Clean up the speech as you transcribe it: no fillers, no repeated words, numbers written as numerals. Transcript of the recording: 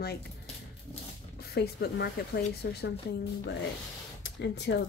Like Facebook Marketplace or something, but until